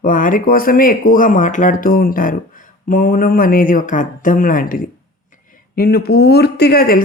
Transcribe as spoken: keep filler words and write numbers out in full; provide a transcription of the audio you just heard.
వారి కోసమే ఎక్కువగా మాట్లాడుతూ ఉంటారు. మౌనం అనేది ఒక అద్దం లాంటిది. నిన్ను పూర్తిగా తెలుసు.